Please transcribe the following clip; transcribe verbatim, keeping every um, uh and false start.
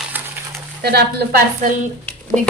तर आपलं पार्सल.